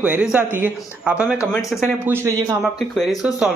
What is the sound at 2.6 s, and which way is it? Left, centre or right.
Speech, centre.